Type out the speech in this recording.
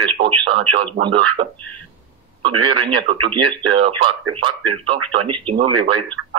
Через полчаса началась бомбежка. Тут веры нету, тут есть факты. Факты в том, что они стянули войска.